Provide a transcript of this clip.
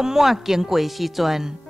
满经过时阵。